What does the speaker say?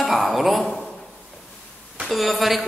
Paolo doveva fare.